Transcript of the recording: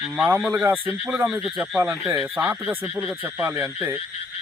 మామూలుగా సింపుల్గా మీకు చెప్పాలంటే, షార్ట్గా సింపుల్గా చెప్పాలి అంటే,